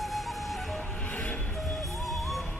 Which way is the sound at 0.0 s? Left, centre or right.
Centre.